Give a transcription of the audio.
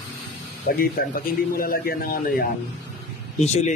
Pagitan, pag hindi mo lalagyan ng ano yan, insulator.